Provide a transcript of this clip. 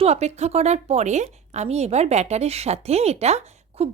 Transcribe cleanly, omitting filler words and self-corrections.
একটু অপেক্ষা করার পরে আমি এবার ব্যাটারের সাথে এটা খুব